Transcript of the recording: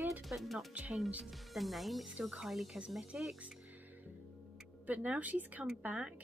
But not changed the name, it's still Kylie Cosmetics. But now she's come back.